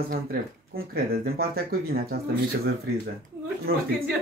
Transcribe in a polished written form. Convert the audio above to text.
Să vă întreb, cum credeți, din partea cui vine această mică surpriză? Nu știu, știți.